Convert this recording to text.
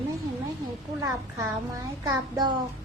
ไม่เห็น ไม่เห็นกุหลาบขาวไหมกับดอก